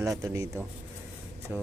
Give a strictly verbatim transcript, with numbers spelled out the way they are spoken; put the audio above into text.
To dito. So